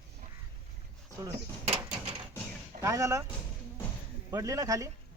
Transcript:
सोडून दे. काय झालं? पडली ना खाली?